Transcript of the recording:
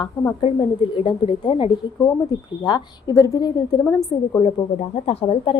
மக்கள் மனதில் இடம் பிடித்த நடிகை கோமதி பிரியா இவர் விரைவில் திருமணம் செய்து கொள்ளப் போவதாக தகவல் பரவி.